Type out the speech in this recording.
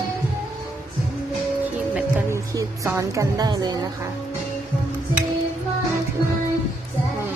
คีบแบตเตอรี่ที่ซ้อนกันได้เลยนะคะ นี่